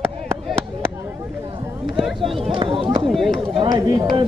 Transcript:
All right, defense.